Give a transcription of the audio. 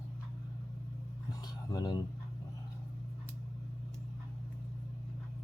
이렇게 하면은.